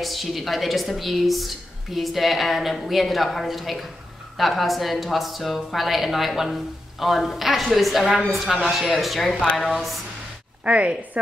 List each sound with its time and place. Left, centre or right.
0.0 s speech: centre
10.6 s a woman's voice: right